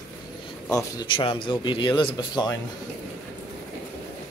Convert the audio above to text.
After the trams, there'll be the Elizabeth line.